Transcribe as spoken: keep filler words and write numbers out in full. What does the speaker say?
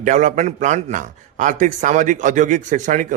Development પ્લાનના આર્થિક, સામાજિક, ઔદ્યોગિક, શૈક્ષણિક.